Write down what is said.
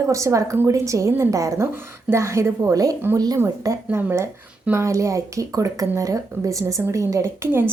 കുറച്ച് വർക്കും കൂടിയും ചെയ്യുന്നുണ്ടായിരുന്നു. ദാ ഇതുപോലെ മുല്ലമുട്ട് നമ്മൾ മാലയാക്കി കൊടുക്കുന്നൊരു ബിസിനസ്സും കൂടി ഇതിന്റെ ഇടയ്ക്ക് ഞാൻ.